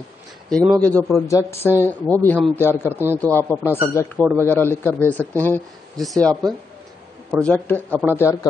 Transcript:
इग्नू के जो प्रोजेक्ट्स हैं वो भी हम तैयार करते हैं, तो आप अपना सब्जेक्ट कोड वगैरह लिख कर भेज सकते हैं, जिससे आप प्रोजेक्ट अपना तैयार कर।